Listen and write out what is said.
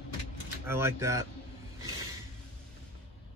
I like that.